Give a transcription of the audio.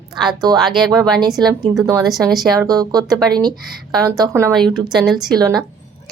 আর তো আগে একবার বানিয়েছিলাম, কিন্তু তোমাদের সঙ্গে শেয়ার করতে পারিনি, কারণ তখন আমার ইউটিউব চ্যানেল ছিল না।